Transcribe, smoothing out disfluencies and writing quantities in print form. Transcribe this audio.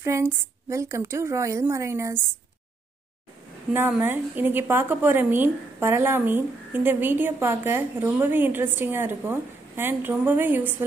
Friends, welcome to Royal Mariners. நாம் இன்னைக்கு பார்க்க போகிற மீன் பரலா மீன். இந்த வீடியோ பார்க்க ரொம்பவே இன்ட்ரெஸ்டிங்காக இருக்கும் அண்ட் ரொம்பவே யூஸ்ஃபுல்.